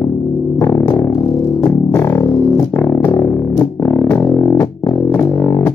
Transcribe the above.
(no speech)